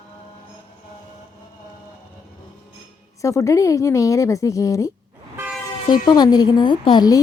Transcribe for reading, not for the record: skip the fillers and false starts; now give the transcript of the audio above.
So ഫുഡടി കഴിഞ്ഞ് നേരെ ബസ്സിൽ കയറി. സോ ഇപ്പോൾ വന്നിരിക്കുന്നത് പർലി